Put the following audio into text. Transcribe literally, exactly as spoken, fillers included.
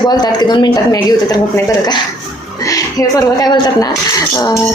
बोलतात की दोन मिनिटात मॅगी होते, तर होत नाही बरं का. हे सर्व काय बोलतात ना.